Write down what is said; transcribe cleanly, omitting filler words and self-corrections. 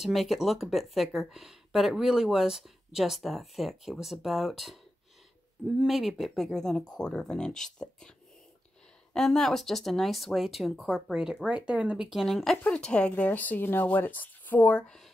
To make it look a bit thicker, but it really was just that thick. It was about maybe a bit bigger than 1/4 of an inch thick. And that was just a nice way to incorporate it right there in the beginning. I put a tag there so you know what it's for.